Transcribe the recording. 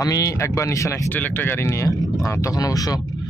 আমি একবার নিশান এক্সট্রেইল একটা গাড়ি নিয়ে, তখন অবশ্য